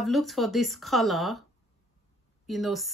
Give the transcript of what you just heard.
I've looked for this color, you know,